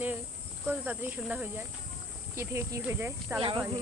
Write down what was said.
কত তাড়াতাড়ি সন্ধ্যা হয়ে যায়, কি থেকে কি হয়ে যায় তাহলে।